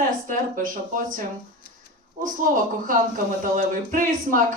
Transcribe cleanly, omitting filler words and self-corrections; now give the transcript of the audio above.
Стерпиш, а потім у слово коханка металевий присмак.